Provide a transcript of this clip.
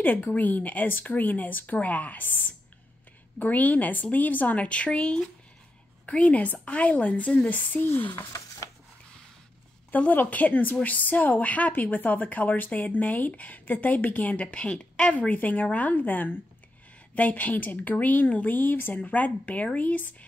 A green as green as grass, green as leaves on a tree, green as islands in the sea. The little kittens were so happy with all the colors they had made that they began to paint everything around them. They painted green leaves and red berries.